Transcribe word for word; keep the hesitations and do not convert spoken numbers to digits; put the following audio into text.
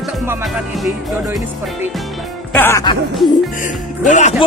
Kita umpamakan ini, jodoh ini seperti Bola.